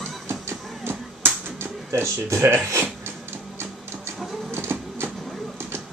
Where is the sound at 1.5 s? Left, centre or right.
Right.